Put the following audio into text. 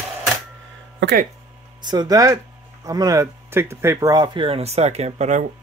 Okay, so that, I'm gonna take the paper off here in a second, but I